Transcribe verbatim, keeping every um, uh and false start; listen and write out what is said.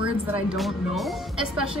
Words that I don't know, especially.